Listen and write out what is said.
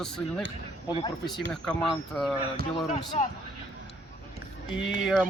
Сильних полупрофесійних команд Білорусі. І